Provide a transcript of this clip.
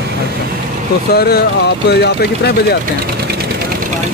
अच्छा, तो सर आप यहाँ पे कितने बजे आते हैं?